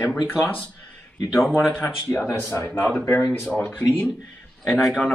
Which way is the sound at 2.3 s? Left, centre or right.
Left.